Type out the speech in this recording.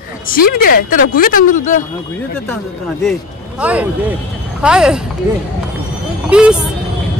ཞི་མི་དེ་ད་ར་གུ་ཡོད་བཏང་གི་འདུག་ད། གུ་ཡོད་བཏང་བཏང་དེ། ཧའི། ཧའི། Peace.